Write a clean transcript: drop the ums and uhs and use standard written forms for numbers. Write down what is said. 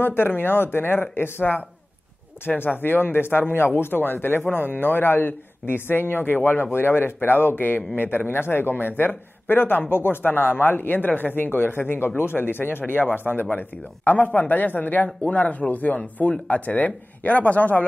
No he terminado de tener esa sensación de estar muy a gusto con el teléfono, no era el diseño que igual me podría haber esperado que me terminase de convencer, pero tampoco está nada mal y entre el G5 y el G5 Plus el diseño sería bastante parecido. Ambas pantallas tendrían una resolución Full HD y ahora pasamos a hablar